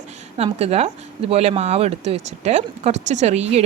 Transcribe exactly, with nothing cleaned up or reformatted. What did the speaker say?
നമുക്കിതാ ഇതുപോലെ മാവ് എടുത്ത് വെച്ചിട്ട് കുറച്ച് ചെറിയൊരു